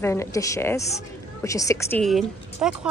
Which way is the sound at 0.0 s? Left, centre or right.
Centre.